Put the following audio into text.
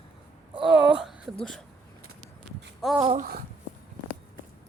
Oh, dur. Oh.